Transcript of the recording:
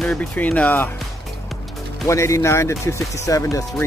Between 189 to 267 to 3.